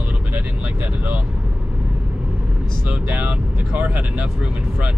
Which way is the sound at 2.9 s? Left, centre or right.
Right.